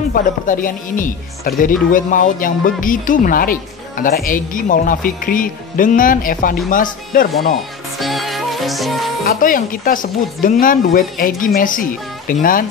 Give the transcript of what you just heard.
Pada pertandingan ini terjadi duet maut yang begitu menarik antara Egy Maulana Vikri dengan Evan Dimas Darmono, atau yang kita sebut dengan duet Egy Messi dengan